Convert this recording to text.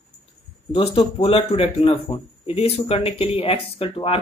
दोस्तों polar to rectangular form, यदि इसको करने के लिए x equal to r।